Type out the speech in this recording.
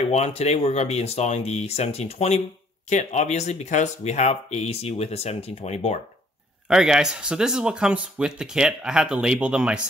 One, today we're going to be installing the 1720 kit, obviously, because we have AEC with a 1720 board. All right, guys, so this is what comes with the kit. I had to label them myself.